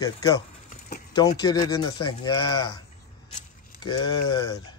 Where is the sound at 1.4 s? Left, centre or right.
Centre.